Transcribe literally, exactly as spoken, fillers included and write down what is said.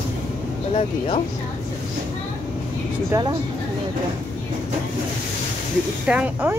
Apa lagi ya? Sudahlah, ini aja. Beli udang. Oh.